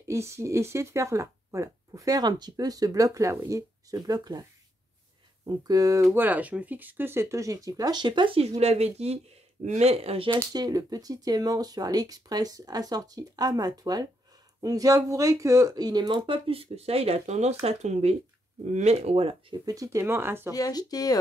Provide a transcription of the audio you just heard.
Ici, essayer de faire là. Voilà, pour faire un petit peu ce bloc-là, vous voyez, ce bloc-là. Donc voilà, je me fixe que cet objectif-là. Je sais pas si je vous l'avais dit, mais j'ai acheté le petit aimant sur AliExpress assorti à ma toile. Donc j'avouerai qu'il n'aimant pas plus que ça, il a tendance à tomber. Mais voilà, j'ai le petit aimant assorti. J'ai acheté